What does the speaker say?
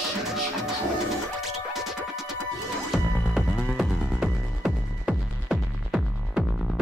Seize control.